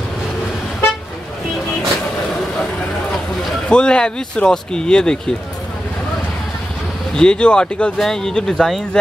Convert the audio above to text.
Full heavy Swarovski, ये देखिए, ये जो आर्टिकल्स हैं, ये जो डिज़ाइंस।